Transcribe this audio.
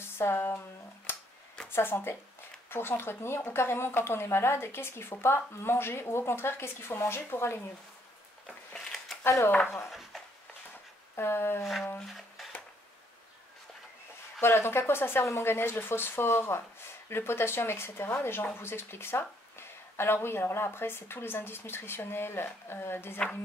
Sa santé, pour s'entretenir, ou carrément quand on est malade, qu'est-ce qu'il ne faut pas manger, ou au contraire, qu'est-ce qu'il faut manger pour aller mieux. Alors, voilà, donc à quoi ça sert le manganèse, le phosphore, le potassium, etc. Déjà, on vous explique ça. Alors oui, alors là, après, c'est tous les indices nutritionnels des aliments.